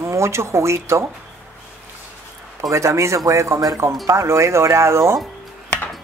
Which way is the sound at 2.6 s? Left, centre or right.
Right.